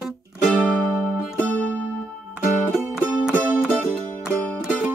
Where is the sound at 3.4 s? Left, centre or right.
Left.